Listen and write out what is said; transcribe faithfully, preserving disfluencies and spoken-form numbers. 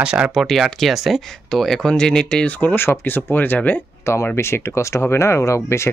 আর পটি আটকে আছে। তো এখন যে নেটটা ইউজ করবো সব কিছু পড়ে যাবে, তো আমার বেশি একটু কষ্ট হবে না, আর ওরাও বেশি।